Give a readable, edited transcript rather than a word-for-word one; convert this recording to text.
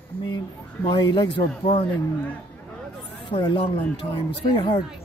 I mean, my legs were burning for a long, long time. It's very hard.